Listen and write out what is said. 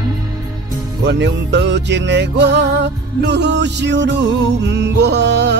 原谅多情的我，愈想愈不愿。